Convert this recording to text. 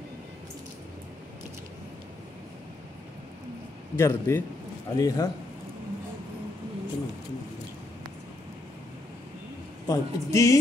قربي عليها. تمام تمام. طيب ال D.